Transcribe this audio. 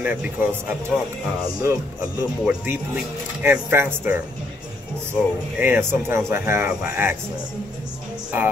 That because I talk a little more deeply and faster. So, and sometimes I have an accent.